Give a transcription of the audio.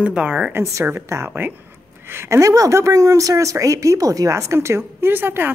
The bar and serve it that way. And they'll bring room service for 8 people if you ask them to. You just have to ask.